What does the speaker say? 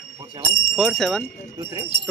47. 47. 23.